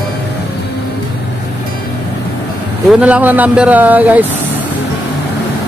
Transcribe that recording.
Iwan na lang ako ng number, guys.